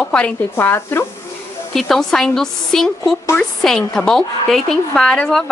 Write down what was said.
44, que estão saindo 5 por 100, tá bom? E aí tem várias lavagens.